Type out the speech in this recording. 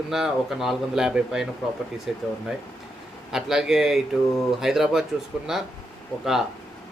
ఒక 450 పైన ప్రాపర్టీస్ అయితే ఉన్నాయి. అట్లాగే ఇటు హైదరాబాద్ చూసుకున్న ఒక